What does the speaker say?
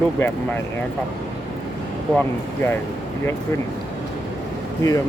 รูปแบบใหม่นะครับ กว้างใหญ่เยอะขึ้น ที่